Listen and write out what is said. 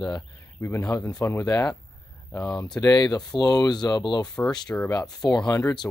We've been having fun with that. Today the flows below first are about 400, so